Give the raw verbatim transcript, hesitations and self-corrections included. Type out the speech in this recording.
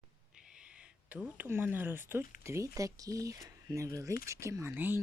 Тут у мене ростуть дві такі невеличкі маленькі.